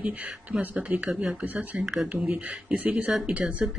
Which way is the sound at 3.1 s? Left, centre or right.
Centre.